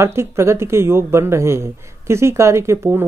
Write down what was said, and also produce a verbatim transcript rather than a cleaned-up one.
आर्थिक प्रगति के योग बन रहे हैं। किसी कार्य के पूर्ण।